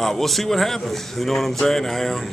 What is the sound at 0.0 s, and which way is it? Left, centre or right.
Speech, centre.